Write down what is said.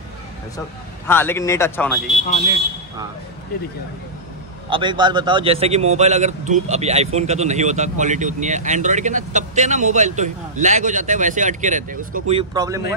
ऐसा हाँ, लेकिन नेट अच्छा होना चाहिए। हाँ, नेट। हाँ। ये देखिए। अब एक बात बताओ, जैसे कि मोबाइल अगर धूप, अभी आईफोन का तो नहीं होता, क्वालिटी उतनी है, एंड्रॉइड के ना तपते ना मोबाइल तो लैग हो जाता है, वैसे अटके रहते हैं, उसको कोई प्रॉब्लम हुआ?